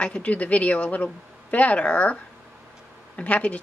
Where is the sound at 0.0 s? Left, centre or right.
Left.